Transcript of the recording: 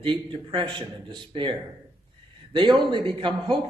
Deep depression and despair. They only become hopeful.